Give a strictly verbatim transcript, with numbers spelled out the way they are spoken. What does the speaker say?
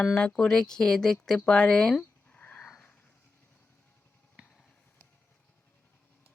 রান্না করে খেয়ে দেখতে পারেন।